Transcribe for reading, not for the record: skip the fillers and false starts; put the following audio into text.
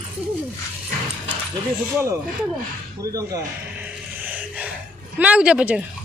ଯଦି ଫୁଟବଲ 20 ଟଙ୍କା। ମାକୁ ଯା ପଚାର।